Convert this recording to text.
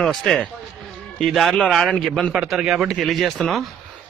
వస్తే ఈ దారిలో రావడానికి ఇబ్బంది పడతారు కాబట్టి తెలియజేస్తున్నాం.